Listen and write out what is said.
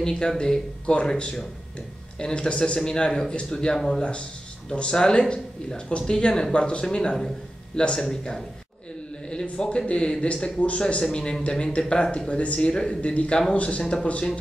De corrección. En el tercer seminario estudiamos las dorsales y las costillas, en el cuarto seminario las cervicales. El enfoque de este curso es eminentemente práctico, es decir, dedicamos un 60%